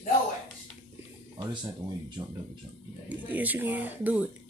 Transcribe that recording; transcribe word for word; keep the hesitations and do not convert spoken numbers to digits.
No action. Oh, this ain't the one you jump, double jump. Yes, you can. Do it.